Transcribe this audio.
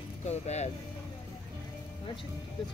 Go to bed. Why don't you? This.